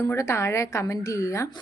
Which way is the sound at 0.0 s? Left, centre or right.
Left.